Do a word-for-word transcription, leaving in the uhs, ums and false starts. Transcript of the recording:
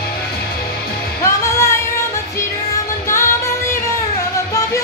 I'm a liar, I'm a cheater, I'm a non-believer, I'm a popular.